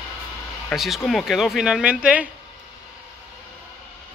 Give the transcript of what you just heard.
Así es como quedó finalmente.